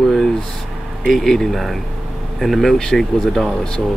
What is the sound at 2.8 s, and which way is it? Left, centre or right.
Speech, centre.